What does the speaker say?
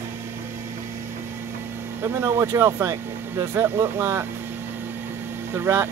Let me know what y'all think. Does that look like the right